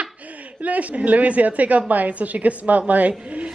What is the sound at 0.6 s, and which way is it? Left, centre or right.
A woman's voice, right.